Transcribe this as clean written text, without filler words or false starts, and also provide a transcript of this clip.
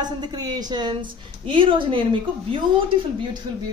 Vasanthi Creations. ఈ రోజు నేను మీకు బ్యూటిఫుల్ బ్యూటిఫుల్.